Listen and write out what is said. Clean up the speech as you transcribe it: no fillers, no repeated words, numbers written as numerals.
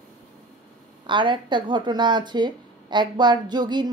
আর একটা ঘটনা আছে, একবার যোগীন।